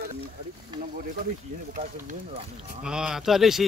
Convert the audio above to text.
Ah, tu ado isi.